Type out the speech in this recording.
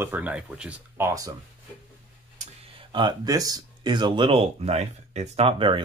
Flipper knife, which is awesome. This is a little knife. It's not very